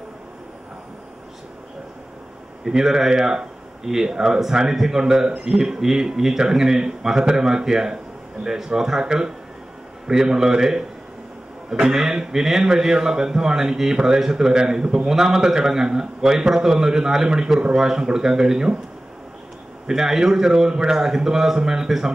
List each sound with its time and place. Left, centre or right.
2.6 s a man's voice: centre
19.9 s a man's voice: centre